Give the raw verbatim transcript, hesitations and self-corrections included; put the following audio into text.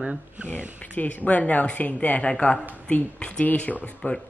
Yeah, the potato. Well, now saying that, I got the potatoes, but.